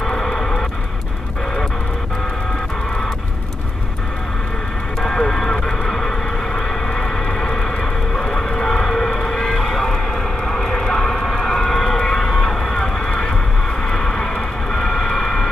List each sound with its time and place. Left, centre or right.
0.0 s music: centre
5.0 s vehicle: centre
6.9 s a sound: centre
13.8 s vehicle: centre